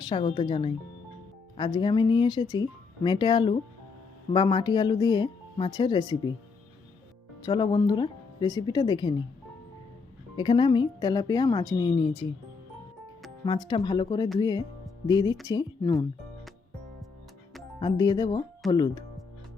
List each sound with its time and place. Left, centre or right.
0.0 s speech: centre
7.4 s speech: centre
10.3 s speech: centre
13.4 s speech: centre
17.7 s speech: centre